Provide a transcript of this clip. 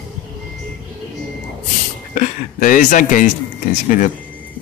This one can see the.